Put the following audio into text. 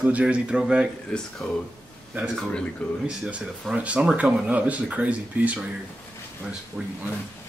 School jersey throwback. It's cold. That's cool. Really cool. Let me see. I say the front. Summer coming up. This is a crazy piece right here. Nice 41.